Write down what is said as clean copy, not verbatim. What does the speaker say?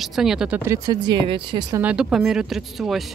Нет, это 39. Если найду, померю 38.